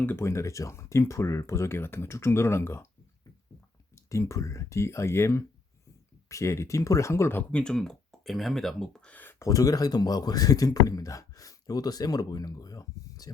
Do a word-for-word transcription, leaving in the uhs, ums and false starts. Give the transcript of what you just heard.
게 보인다 그랬죠. Dimple 보조개 같은 거 쭉쭉 늘어난 거. Dimple, D I M P L E. Dimple을 한글로 바꾸긴 좀 애매합니다. 뭐 보조개를 하기도 뭐하고 그래서 dimple입니다. 이것도 쌤으로 보이는 거고요.